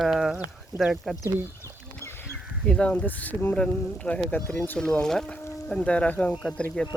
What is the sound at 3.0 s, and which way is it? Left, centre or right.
Speech, left.